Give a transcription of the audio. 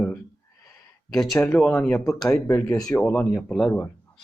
Geçerli olan yapı kayıt belgesi olan yapılar var.